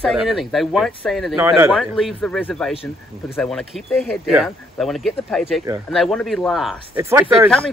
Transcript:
Say anything. They won't say anything. They No, I know that, yeah. won't leave the reservation because they want to keep their head down. They want to get the paycheck, and they want to be last. It's like If they're coming.